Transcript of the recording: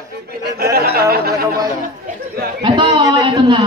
Ito na.